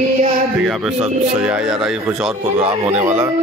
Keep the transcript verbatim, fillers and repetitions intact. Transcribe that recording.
देखिए यहाँ पे सब सजाया जा रहा है, कुछ और प्रोग्राम होने वाला।